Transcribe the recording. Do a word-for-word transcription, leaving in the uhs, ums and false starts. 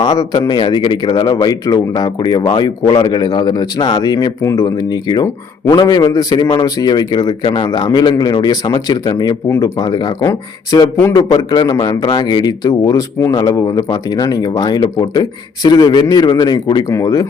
வாதத்தன்மை அதிகரிக்கிறதால வயிற்றில் உண்டாகக்கூடிய வாயு கோளாறுகள் ஏதாவது இருந்துச்சுன்னா அதையுமே பூண்டு வந்து நீக்கிடும். உணவை வந்து செரிமானம் செய்ய வைக்கிறதுக்கான அந்த அமிலங்களினுடைய சமச்சீர் தன்மையை பூண்டு பாதுகாக்கும். சில பூண்டு பற்களை நம்ம நன்றாக இடித்து ஒரு ஸ்பூன் அளவு வந்து பார்த்தீங்கன்னா நீங்கள் வாயில் போட்டு சிறிது வெந்நீர் வந்து நீங்கள் குடிக்கும்போது.